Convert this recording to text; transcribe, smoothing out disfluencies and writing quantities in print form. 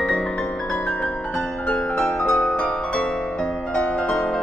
(no speech)